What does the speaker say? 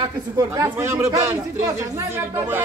Dacă se vorbească, nu mai am răbdare, 30 de zile, nu mai.